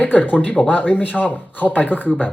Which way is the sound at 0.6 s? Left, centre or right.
Left.